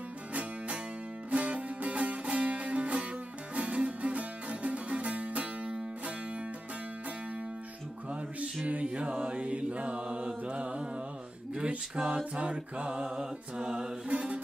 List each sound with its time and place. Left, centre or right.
0.3 s music: right
8.6 s mantra: right
14.0 s mantra: right